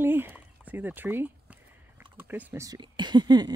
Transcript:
See the tree? The Christmas tree.